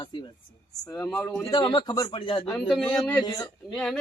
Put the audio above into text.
સાચી વાત છે. હવે મારું એ તો અમે ખબર પડી જાય. આમ તો મેં.